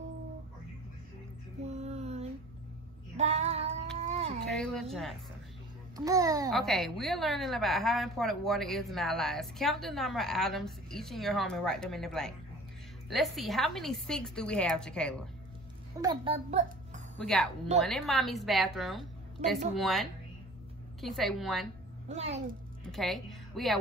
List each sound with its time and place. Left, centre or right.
1.6 s music: centre
3.2 s child singing: centre
4.0 s a sound: centre
4.5 s a woman's voice: centre
5.9 s a child's voice: centre
6.6 s a woman's voice: centre
16.0 s a child's voice: centre
17.2 s a woman's voice: centre
22.0 s a child's voice: centre
22.8 s a woman's voice: centre